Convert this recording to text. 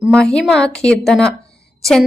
మహిమ కీర్తన.